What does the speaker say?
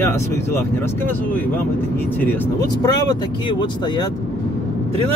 Я о своих делах не рассказываю, и вам это не интересно. Вот справа такие вот стоят.